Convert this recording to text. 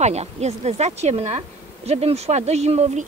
Jest za ciemna, żebym szła do zimowli.